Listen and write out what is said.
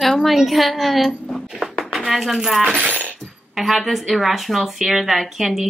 Oh my god. Guys, I'm back. I had this irrational fear that Candy